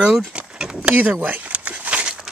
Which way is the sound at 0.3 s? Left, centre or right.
Centre.